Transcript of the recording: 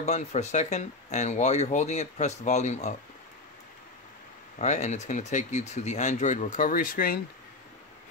Button for a second, and while you're holding it, press the volume up. Alright, and it's going to take you to the Android recovery screen.